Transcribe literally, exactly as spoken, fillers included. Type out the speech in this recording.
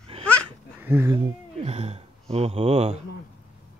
Ого.